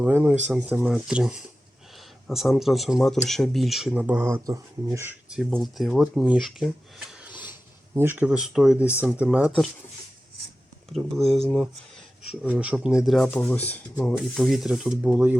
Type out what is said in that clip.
Сантиметрів. А сам трансформатор ще більший набагато, ніж ці болти. От ніжки. Ніжки висотою десь сантиметр приблизно, щоб не дряпалось. Ну, і повітря тут було. І